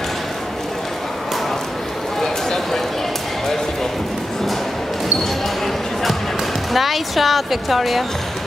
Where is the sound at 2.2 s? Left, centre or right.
Centre.